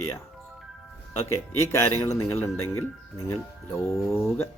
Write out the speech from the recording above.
ചെയ്യുക. ഓക്കെ, ഈ കാര്യങ്ങൾ നിങ്ങളുണ്ടെങ്കിൽ നിങ്ങൾ ലോക